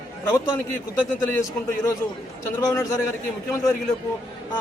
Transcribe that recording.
ప్రభుత్వానికి కృతజ్ఞత తెలియజేసుకుంటూ ఈరోజు చంద్రబాబు నాయుడు సార్ గారికి, ముఖ్యమంత్రి వర్యులకు.